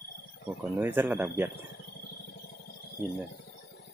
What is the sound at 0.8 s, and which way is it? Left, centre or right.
Speech, centre.